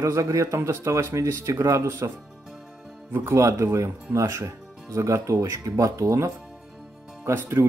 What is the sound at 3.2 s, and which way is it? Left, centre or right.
Speech, right.